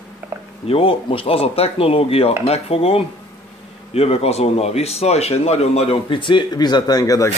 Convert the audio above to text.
Jó, most az a technológia, megfogom, jövök azonnal vissza, és egy nagyon-nagyon pici vizet engedek.